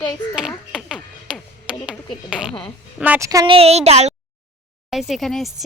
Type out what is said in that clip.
Extra না, এটা একটু কেটে দাও। হ্যাঁ। মাঝখানে এই ডাল। এখানে এসছে।